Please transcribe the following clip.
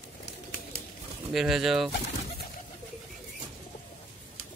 বের হয়ে যাও।